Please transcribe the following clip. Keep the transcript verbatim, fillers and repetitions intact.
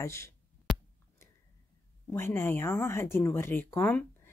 وهنايا هادي نوريكم.